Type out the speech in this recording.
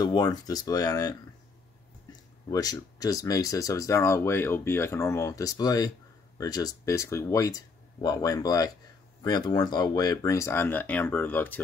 The warmth display on it, which just makes it so if it's down all the way, it'll be like a normal display, where it's just basically white, well, white and black. Bring up the warmth all the way, it brings on the amber look to